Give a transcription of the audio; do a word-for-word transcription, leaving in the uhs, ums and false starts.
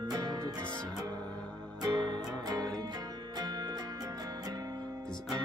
Never decide. 'Cause I